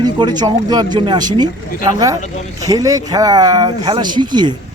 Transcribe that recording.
করে চমক দেওয়ার জন্য আসিনি, আমরা খেলে খেলা শিখিয়ে।